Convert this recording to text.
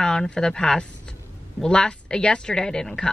For the past, well, yesterday I didn't come.